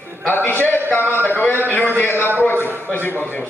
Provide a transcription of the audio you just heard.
Отвечает команда КВН «Люди напротив». Спасибо, Максим.